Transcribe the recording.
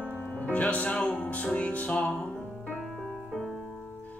Just an old sweet song.